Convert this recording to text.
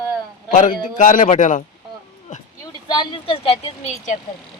पर कारल्या फाट्याला. हो. एवढी चाललीच कसं काय तेच मी विचार करते.